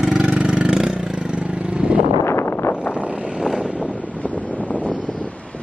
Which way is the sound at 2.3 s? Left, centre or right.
Left.